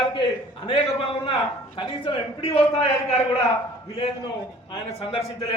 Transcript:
అనేక పనులున్నా కనీసం ఎంపీడీఓ స్థాయి అధికారి కూడా విలేజ్ ను ఆయన సందర్శించలేదు.